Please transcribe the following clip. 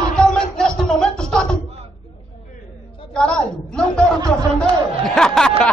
Musicalmente, neste momento, estou de caralho, não quero te ofender.